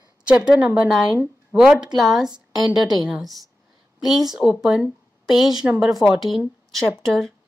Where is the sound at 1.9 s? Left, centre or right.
Right.